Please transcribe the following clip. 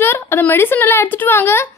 அந்த மெடிசன் எல்லாம் எடுத்துட்டு வாங்க.